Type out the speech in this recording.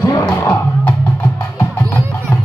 (no speech)